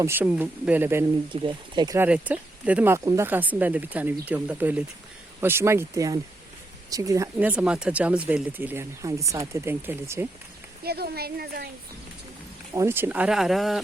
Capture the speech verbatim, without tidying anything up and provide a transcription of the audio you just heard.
Komşum bu- böyle benim gibi tekrar etti. Dedim aklımda kalsın, ben de bir tane videomda böyle diyeyim. Hoşuma gitti yani. Çünkü ne zaman atacağımız belli değil yani. Hangi saate denk geleceği. Ya da onları ne zaman Onun için ara ara.